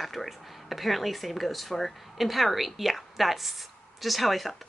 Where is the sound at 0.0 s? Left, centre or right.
Centre.